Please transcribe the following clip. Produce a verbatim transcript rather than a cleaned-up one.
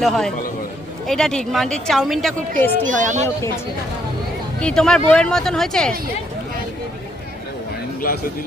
হয়। ভালো করে। এটা ঠিক, মান্ডির চাউমিনটা খুব টেস্টি হয়, আমিও খেয়েছি। কি তোমার বউয়ের মতন হয়েছে? ওয়াইন গ্লাসে দিলে।